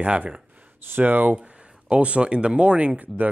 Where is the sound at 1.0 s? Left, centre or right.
Right.